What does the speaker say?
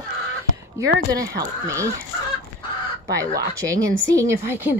You're gonna help me by watching and seeing if I can